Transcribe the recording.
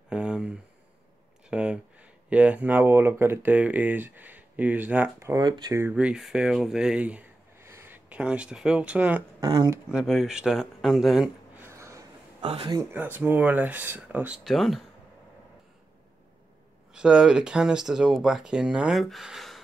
So yeah, now all I've got to do is use that pipe to refill the canister filter and the booster, and then I think that's more or less us done. So the canister's all back in now.